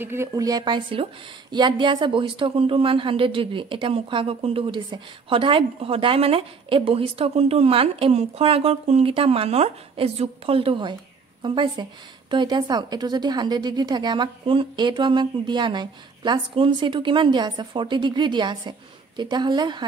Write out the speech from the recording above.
Degree উলিয়াই পাইছিলোঁ। ইয়াত দিয়া আছে বহিষ্ঠ কোণটোৰ মান 100 ডিগ্ৰী। এতিয়া মুখৰ আগৰ কোণটো সুধিছে। সদায় সদায় মানে এই বহিষ্ঠ কোণটোৰ মান এই মুখৰ আগৰ কোণকেইটা মানৰ এই যোগফলটো হয়, গম পাইছে? তো এতিয়া চাওক, এইটো যদি 100 ডিগ্ৰী থাকে, আমাক কোণ এটো আমাক দিয়া নাই, প্লাছ কোণ চিটো কিমান দিয়া আছে? 40 ডিগ্ৰী দিয়া আছে। তেতিয়াহ'লে।